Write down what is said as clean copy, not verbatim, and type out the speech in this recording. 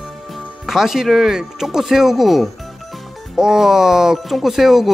가시를 쫑긋 세우고, 쫑긋 세우고.